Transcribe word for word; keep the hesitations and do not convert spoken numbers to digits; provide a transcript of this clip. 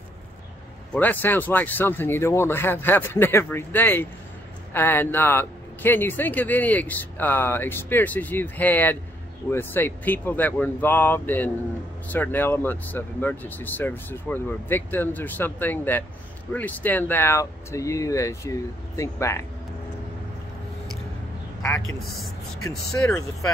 Well, that sounds like something you don't want to have happen every day. And uh, can you think of any ex- uh, experiences you've had with, say, people that were involved in certain elements of emergency services, where they were victims or something that really stand out to you as you think back? I can consider the fact.